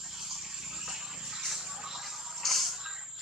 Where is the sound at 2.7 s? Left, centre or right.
Centre.